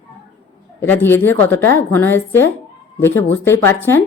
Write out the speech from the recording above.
এটা ধীরে ধীরে কতটা ঘন এসছে দেখে বুঝতেই পারছেন।